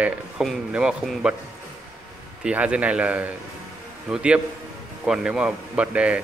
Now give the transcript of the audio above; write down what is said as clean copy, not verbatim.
Không, nếu mà không bật thì hai dây này là nối tiếp, còn nếu mà bật đề.